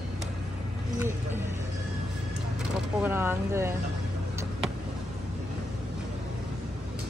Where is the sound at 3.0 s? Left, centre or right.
Centre.